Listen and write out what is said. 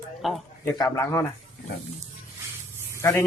ค่ะ เลขตามหลังเขานะ ครับ ก็ได้